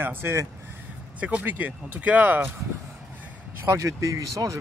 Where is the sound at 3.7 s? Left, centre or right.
Right.